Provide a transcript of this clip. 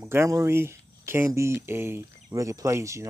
Montgomery can be a rugged place.